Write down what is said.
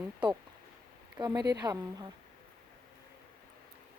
ตก ก็ไม่ได้ทำค่ะ